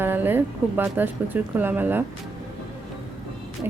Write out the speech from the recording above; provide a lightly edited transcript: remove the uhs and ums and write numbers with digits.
দাঁড়ালে খুব বাতাস, প্রচুর খোলামেলা।